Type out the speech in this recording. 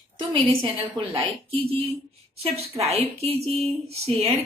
तो मेरे चैनल को लाइक कीजिए, सब्सक्राइब कीजिए, शेयर।